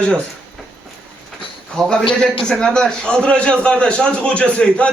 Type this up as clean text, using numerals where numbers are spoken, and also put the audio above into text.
Kalkabilecek misin kardeş? Kaldıracağız kardeş. Hadi koca Seyit. Hadi.